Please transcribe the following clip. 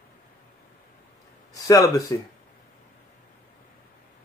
Celibacy.